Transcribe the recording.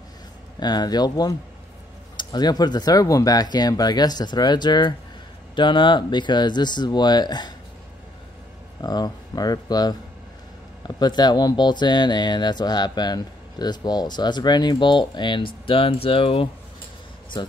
The old one. I was gonna put the third one back in, but I guess the threads are done up because this is what, oh, my rip glove. I put that one bolt in and that's what happened to this bolt. So that's a brand new bolt and it's done. So.